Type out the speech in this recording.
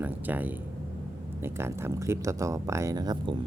ลังใจ ในการทำคลิปต่อๆไปนะครับผม